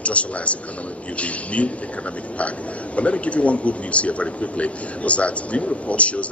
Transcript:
Industrialized economy, building new economic park. But let me give you one good news here very quickly, was that the new report shows